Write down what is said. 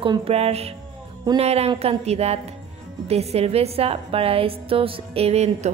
Comprar una gran cantidad de cerveza para estos eventos.